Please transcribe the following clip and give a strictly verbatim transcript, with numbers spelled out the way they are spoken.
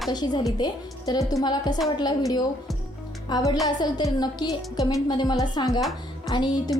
कशी झाली ते. तर तुम्हाला कसा वाटला व्हिडिओ? आवडला असेल तर नक्की कमेंटमध्ये मला सांगा आणि तुम्ही.